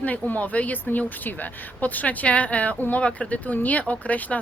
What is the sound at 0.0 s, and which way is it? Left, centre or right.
A woman's voice, left.